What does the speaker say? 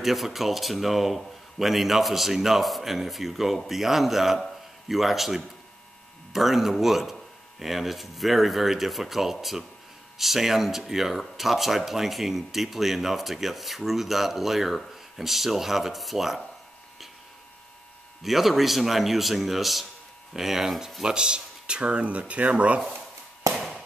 Difficult to know when enough is enough, and if you go beyond that, you actually burn the wood, and it's very, very difficult to sand your topside planking deeply enough to get through that layer and still have it flat. The other reason I'm using this, and let's turn the camera.